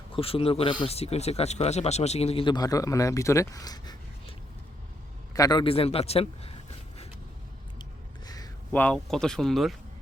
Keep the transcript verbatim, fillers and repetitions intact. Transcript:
খুব সুন্দর করে আপনার সিকোয়েন্সের কাজ করা আছে, পাশাপাশি কিন্তু কিন্তু ভাটো মানে ভিতরে কাটওয়ার্ক ডিজাইন পাচ্ছেন। ওয়াও, কত সুন্দর।